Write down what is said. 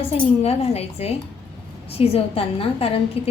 असं हिंगा घालायचं आहे शिजवताना, कारण की ते.